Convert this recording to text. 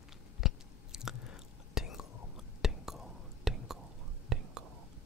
Tingle, tingle, tingle, tingle.